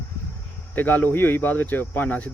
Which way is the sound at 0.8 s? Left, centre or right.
Left.